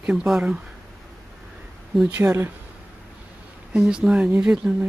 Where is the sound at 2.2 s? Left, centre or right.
Centre.